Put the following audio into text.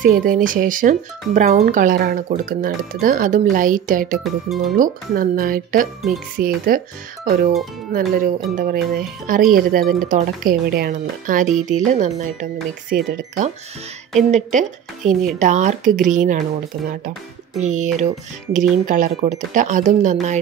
ചെയ്തതിന് ശേഷം ബ്രൗൺ കളറാണ് കൊടുക്കുന്നത് അടുത്തത്. അതും ലൈറ്റായിട്ട് കൊടുക്കുന്നുള്ളൂ. നന്നായിട്ട് മിക്സ് ചെയ്ത് ഒരു നല്ലൊരു എന്താ പറയുന്നത്, അറിയരുത് അതിന്റെ തുടക്കം എവിടെയാണെന്ന്, ആ രീതിയിൽ നന്നായിട്ടൊന്ന് മിക്സ് ചെയ്തെടുക്കുക. എന്നിട്ട് ഇനി ഡാർക്ക് ഗ്രീനാണ് കൊടുക്കുന്നത് കേട്ടോ. ഈ ഒരു ഗ്രീൻ കളർ കൊടുത്തിട്ട് അതും നന്നായിട്ട്.